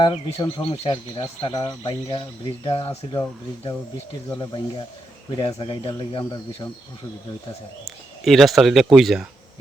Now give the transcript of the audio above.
আর ভীষণ সমস্যা আর কি, রাস্তাটা বাইঙ্গা, ব্রিজটা আসিল, ব্রিজটা বৃষ্টির জলে বাইঙ্গা পড়ে আছে, এটার লেগে আমরা ভীষণ অসুবিধা হইতাছে আর কি। এই রাস্তাটা দিয়ে কই যা?